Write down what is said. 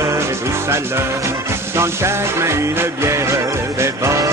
Et tous à l'heure, dans chaque main une bière, des.